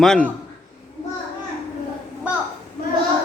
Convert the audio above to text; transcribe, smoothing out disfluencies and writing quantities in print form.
मन. ब.